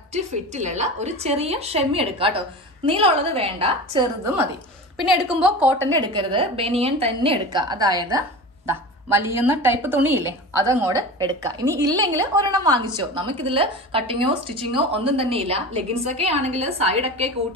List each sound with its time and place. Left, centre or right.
0.1 s a woman's voice: centre
4.9 s a woman's voice: centre
5.9 s a woman's voice: centre